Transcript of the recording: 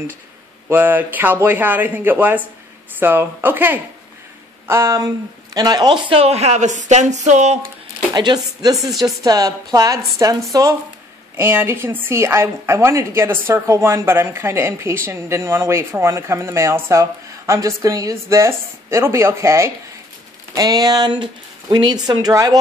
a cowboy hat, I think it was. So, okay. And I also have a stencil. This is just a plaid stencil. And you can see I wanted to get a circle one, but I'm kind of impatient and didn't want to wait for one to come in the mail. So I'm just going to use this. It'll be okay. And we need some drywall.